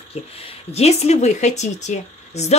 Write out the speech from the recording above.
Если вы хотите здоровья,